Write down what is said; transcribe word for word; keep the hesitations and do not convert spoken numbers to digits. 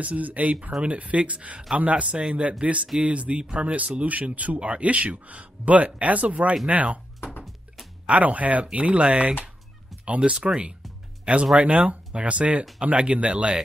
This is a permanent fix. I'm not saying that this is the permanent solution to our issue, but as of right now, I don't have any lag on this screen. As of right now, like I said, I'm not getting that lag.